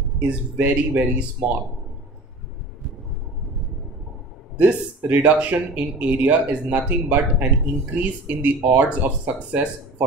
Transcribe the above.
is very, very small. This reduction in area is nothing but an increase in the odds of success for